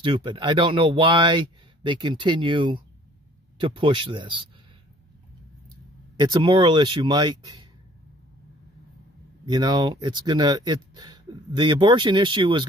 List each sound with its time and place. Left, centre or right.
0.0 s speech: centre
6.1 s speech: centre
9.5 s speech: centre